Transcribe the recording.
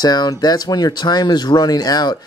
Sound, that's when your time is running out.